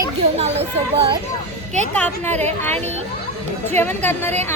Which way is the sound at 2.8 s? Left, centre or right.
Right.